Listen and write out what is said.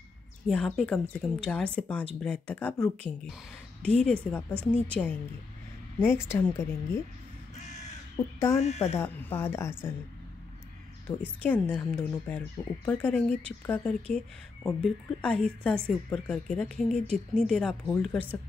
यहाँ पे कम से कम 4 से 5 ब्रेथ तक आप रुकेंगे, धीरे से वापस नीचे आएंगे। नेक्स्ट हम करेंगे उत्तान पाद आसन। तो इसके अंदर हम दोनों पैरों को ऊपर करेंगे चिपका करके और बिल्कुल आहिस्ता से ऊपर करके रखेंगे। जितनी देर आप होल्ड कर सकते।